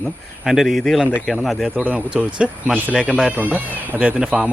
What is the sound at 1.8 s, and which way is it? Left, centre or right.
Speech, centre.